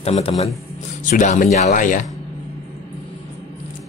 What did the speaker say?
Teman-teman, sudah menyala ya.